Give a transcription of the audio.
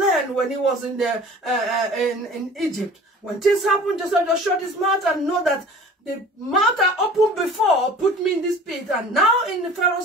Learn when he was in Egypt. When things happened, Joseph just shut his mouth and know that the mouth I opened before put me in this pit, and now in the Pharaoh's